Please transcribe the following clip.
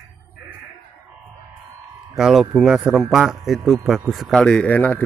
Kalau bunga serempak itu bagus sekali, enak.